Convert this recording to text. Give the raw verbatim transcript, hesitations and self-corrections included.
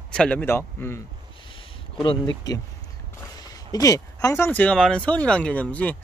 잘 됩니다. 음, 그런 느낌. 이게 항상 제가 말하는 선이란 개념이지.